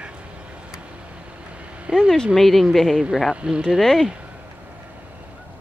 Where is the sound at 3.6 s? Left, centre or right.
Centre.